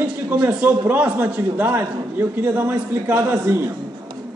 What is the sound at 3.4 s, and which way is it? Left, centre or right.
Speech, right.